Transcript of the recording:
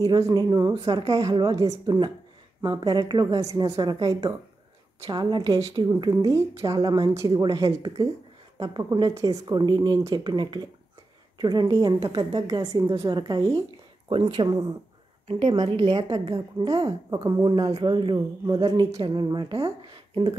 ఈరోజు నేను సొరకాయ హల్వా చేస్తున్నా. మా పెరట్లో కాసిన సొరకాయతో చాలా టేస్టీగా ఉంటుంది, చాలా మంచిది కూడా హెల్త్కి. తప్పకుండా చేసుకోండి నేను చెప్పినట్లే. చూడండి ఎంత పెద్దగా కాసిందో సొరకాయ. కొంచెము అంటే మరీ లేతగా కాకుండా ఒక 3-4 రోజులు ముదరనిచ్చాను అనమాట. ఎందుకంటే.